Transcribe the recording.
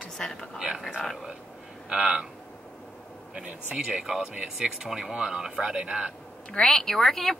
To set up a call. Yeah, that's what it was. And then CJ calls me at 6:21 on a Friday night. Grant, you're working your